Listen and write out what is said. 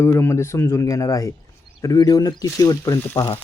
व्हिडिओमध्ये समजून घेणार आहे. तर व्हिडिओ नक्की शेवटपर्यंत पहा.